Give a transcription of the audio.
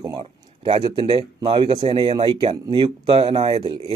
കുമാർ. രാജ്യത്തിന്റെ നാവികസേനയെ നയിക്കാൻ നിയുക്തനായതിൽ.